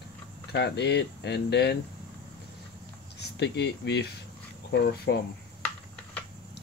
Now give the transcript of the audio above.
Cut it and then stick it with chloroform.